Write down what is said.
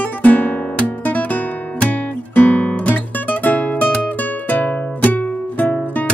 (no speech)